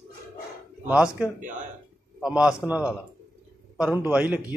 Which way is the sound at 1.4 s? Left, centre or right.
Right.